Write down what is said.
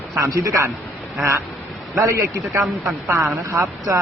3 ชิ้นด้วยกันนะฮะ รายละเอียดกิจกรรมต่างๆนะครับจะ